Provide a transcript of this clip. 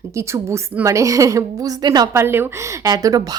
কিছু মানে বুঝতে না পারলেও এতটা।